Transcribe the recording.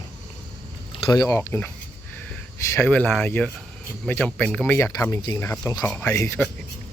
เคยออกอยู่นะ ใช้เวลาเยอะไม่จำเป็นก็ไม่อยากทำจริงๆนะครับ ต้องขออภัยด้วย